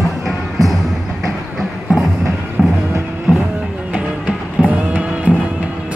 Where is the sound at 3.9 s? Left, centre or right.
Centre.